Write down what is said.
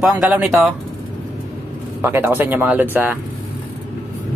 Po ang galaw nito. Pakita ko sa inyo mga lods ha.